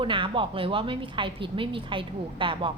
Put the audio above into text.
นะบอกเลยว่าไม่มีใครผิดไม่มีใครถูกแต่บอก